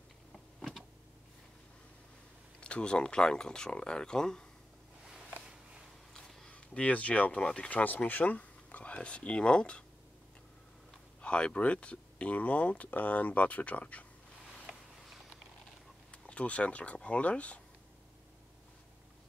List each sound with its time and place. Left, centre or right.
0.3 s power windows: centre
2.6 s speech: left
6.5 s speech: left
7.7 s speech: left
11.1 s speech: left
16.1 s speech: left